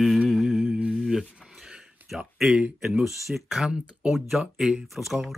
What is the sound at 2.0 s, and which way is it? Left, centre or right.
Speech, centre.